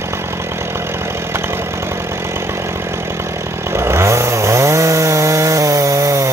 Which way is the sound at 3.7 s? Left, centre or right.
Right.